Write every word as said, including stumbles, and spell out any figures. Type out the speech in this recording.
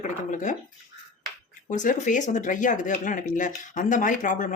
கிடைக்கும் உங்களுக்கு. ஒரு சிலருக்கு ஃபேஸ் வந்து ட்ரை ஆகுது அப்படிலாம் நினைப்பீங்களே, அந்த மாதிரி ப்ராப்ளம்லாம்.